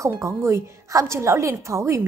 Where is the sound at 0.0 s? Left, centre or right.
Right.